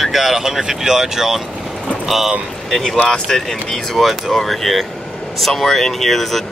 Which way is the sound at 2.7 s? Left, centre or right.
Centre.